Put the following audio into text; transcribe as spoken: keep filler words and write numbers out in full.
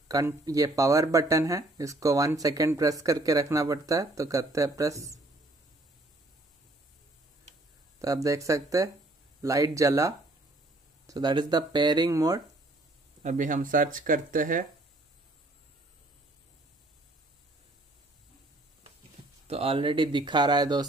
ये power button है, इसको one second press करके रखना पड़ता है। तो करते हैं प्रेस, तो आप देख सकते हैं लाइट जला। So that is the pairing mode. अभी हम सर्च करते हैं तो ऑलरेडी दिखा रहा है दोस्तों।